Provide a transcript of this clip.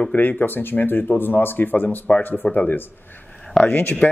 Eu creio que é o sentimento de todos nós que fazemos parte do Fortaleza. A gente